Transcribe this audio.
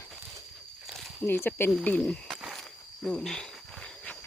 นี่จะเป็นดิน ดูนะ